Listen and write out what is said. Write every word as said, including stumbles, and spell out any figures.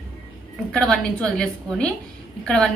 ఇక్కడ one inch వదిలేసుకొని ఇక్కడ వన్.